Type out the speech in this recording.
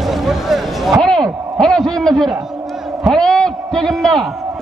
Halol, halol suyunma jo'ra. Halol teginma.